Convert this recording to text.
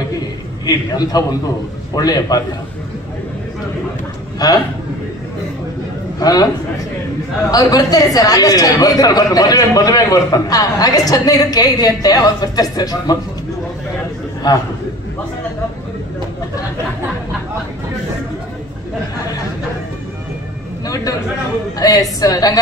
ಇರಲಿ ಅಂತ ಒಂದು ಒಳ್ಳೆಯ ಪಾತ್ರ. ಅವ್ರು ಬರ್ತಾರೆ ಸರ್, ಆಗಸ್ಟ್ 15ಕ್ಕೆ. ಮದುವೆಗೆ ಬರ್ತಾನೆ. ಆಗಸ್ಟ್ 15ಕ್ಕೆ ಇದೆಯಂತೆ, ಅವಾಗ ಬರ್ತಾರೆ ಸರ್. ಹಾ. Note S ರಂಗ.